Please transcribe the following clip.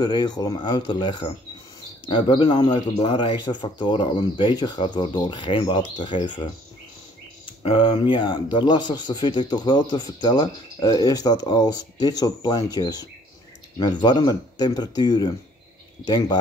Regel om uit te leggen. We hebben namelijk de belangrijkste factoren al een beetje gehad waardoor geen water te geven. Ja, de lastigste vind ik toch wel te vertellen is dat als dit soort plantjes met warme temperaturen, denk.